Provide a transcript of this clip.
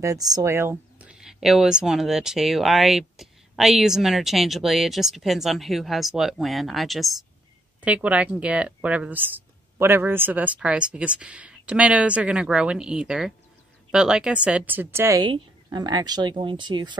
Bed soil. It was one of the two. I use them interchangeably. It just depends on who has what when. I just take what I can get, whatever is the best price, because tomatoes are going to grow in either. But like I said, today I'm actually going to